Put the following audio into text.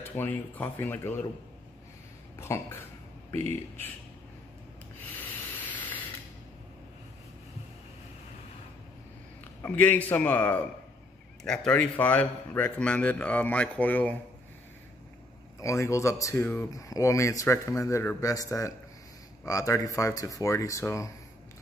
20, coughing like a little punk bitch. I'm getting some at 35 recommended. My coil only goes up to, well, I mean, it's recommended or best at 35 to 40. So.